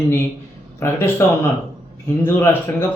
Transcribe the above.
దీన్ని ప్రకటిస్తూ ఉన్నాడు, హిందూ రాష్ట్రంగా.